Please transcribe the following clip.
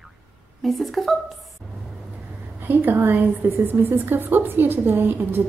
Mrs. Kafoopz. Hey guys, this is Mrs. Kafoopz here today, and